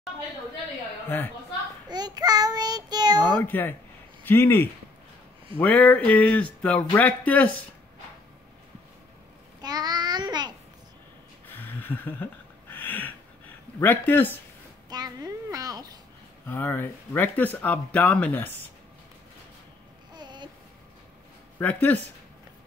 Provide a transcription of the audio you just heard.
喺度啫，你又有兩個濕。 We come with you. Okay. Jeannie, where is the rectus? Thomas. Rectus? Thomas. All right. Rectus abdominis. Rectus?